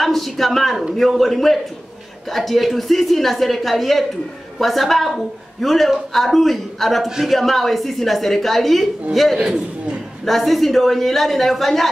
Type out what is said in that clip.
Mshikamano miongoni mwetu, kati yetu sisi na serikali yetu, kwa sababu yule adui anatupiga mawe sisi na serikali yetu, na sisi ndio wenye ilani inayofanya.